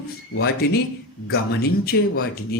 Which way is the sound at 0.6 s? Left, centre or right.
Left.